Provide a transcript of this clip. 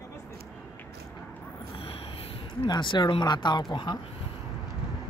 Naseeru maratao ko ha.